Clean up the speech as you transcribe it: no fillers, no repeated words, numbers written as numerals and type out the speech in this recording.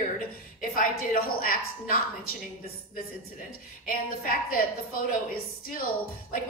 If I did a whole act not mentioning this incident. And the fact that the photo is still, like,